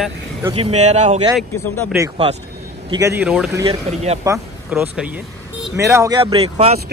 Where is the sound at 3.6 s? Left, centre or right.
Right.